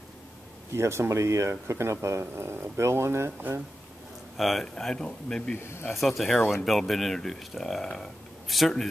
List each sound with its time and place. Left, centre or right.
0.7 s speech: right
2.3 s speech: right
2.8 s speech: right
4.4 s speech: centre
5.0 s speech: left
5.6 s speech: left
5.9 s speech: centre